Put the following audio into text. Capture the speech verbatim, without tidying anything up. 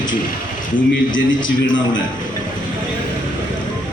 ഭൂമിയിൽ ജനിച്ചു വീണ ഉടൻ.